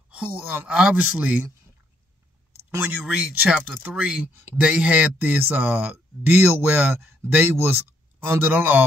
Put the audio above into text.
Who obviously, when you read chapter 3, they had this deal where they was under the law.